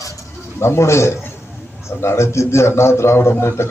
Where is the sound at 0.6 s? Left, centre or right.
Left.